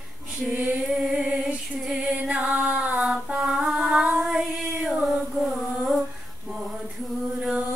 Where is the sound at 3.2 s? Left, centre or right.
Centre.